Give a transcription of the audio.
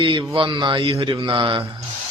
Іванна Ігорівна.